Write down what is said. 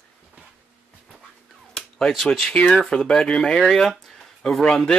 Light switch here for the bedroom area. Over on this